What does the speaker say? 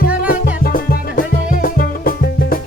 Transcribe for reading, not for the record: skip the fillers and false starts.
এরা কেন বাঁধো রে?